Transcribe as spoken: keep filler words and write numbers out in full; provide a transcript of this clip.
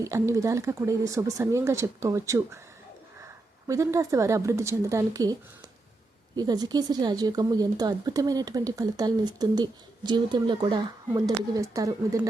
అన్ని విధాలుగా కూడా ఇది శుభ సమయంగా చెప్పుకోవచ్చు. మిథున రాశి వారు అభివృద్ధి చెందడానికి ఈ గజకేసరి రాజయోగము ఎంతో అద్భుతమైనటువంటి ఫలితాలను ఇస్తుంది. జీవితంలో కూడా ముందడుగు వేస్తారు మిథున.